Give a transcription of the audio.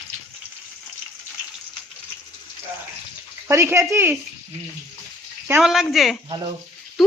হরি, খেয়েছিস? কেমন লাগছে? ভালো।